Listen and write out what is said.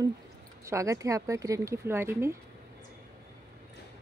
स्वागत है आपका किरण की फुलवारी में।